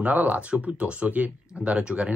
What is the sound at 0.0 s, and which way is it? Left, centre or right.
Speech, right.